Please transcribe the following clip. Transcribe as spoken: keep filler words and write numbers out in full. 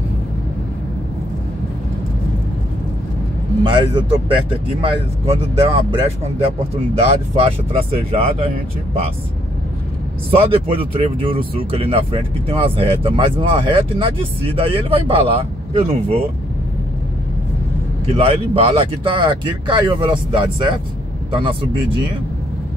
Mas eu tô perto aqui, mas quando der uma brecha, quando der oportunidade, faixa tracejada, a gente passa. Só depois do trevo de Uruçuca ali na frente que tem umas retas, mas uma reta e na descida, aí ele vai embalar. Eu não vou. Que lá ele embala, aqui, tá, aqui ele caiu a velocidade, certo? Tá na subidinha.